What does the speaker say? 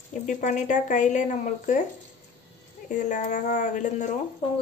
இப்படி பண்ணிட்டா கையிலே நம்மளுக்கு இதில் அழகாக விழுந்துடும். உங்கள்